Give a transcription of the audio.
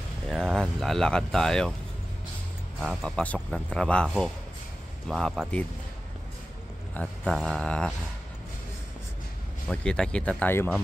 Ayan, lalakad tayo. Papasok ng trabaho, mga kapatid. At magkita-kita tayo mamaya.